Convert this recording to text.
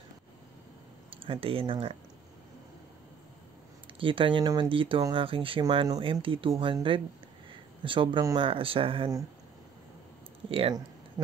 At ayan na nga. Kita nyo naman dito ang aking Shimano MT200 na sobrang maaasahan. Yan.